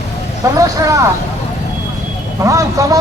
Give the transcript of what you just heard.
ಸಂರಕ್ಷಣಾ ಮಹಾನ್.